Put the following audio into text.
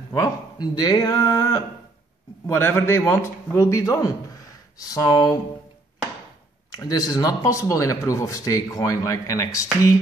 Well, they whatever they want will be done. So this is not possible in a proof of stake coin like NXT.